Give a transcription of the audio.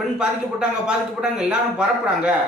பெண் பாதிக்கப்பட்டாங்க பாதிக்கப்பட்டாங்க எல்லாரும் பரப்புறாங்க.